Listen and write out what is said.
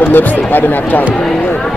Lipstick. I didn't have time.